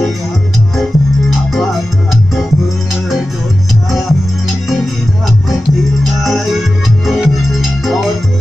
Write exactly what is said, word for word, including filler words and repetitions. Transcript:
Apakah ku berdosa bila mencintaimu? Oh.